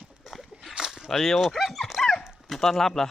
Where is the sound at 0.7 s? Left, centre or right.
Centre.